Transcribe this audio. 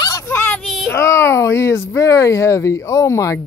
He's heavy. Oh, he is very heavy. Oh my